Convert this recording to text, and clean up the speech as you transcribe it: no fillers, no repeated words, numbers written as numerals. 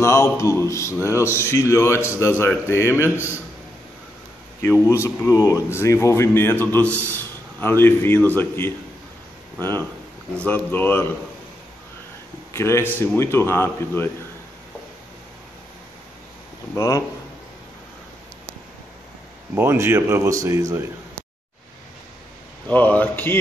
Náuplios, né, os filhotes das artêmias, que eu uso para o desenvolvimento dos alevinos aqui, né? Eles adoram. Cresce muito rápido aí. Tá bom? Bom dia para vocês aí. Ó, aqui